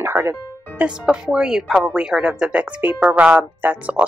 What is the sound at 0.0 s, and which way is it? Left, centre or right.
Music, right.